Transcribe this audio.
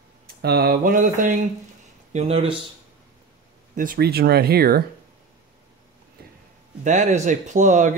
One other thing, you'll notice this region right here. That is a plug.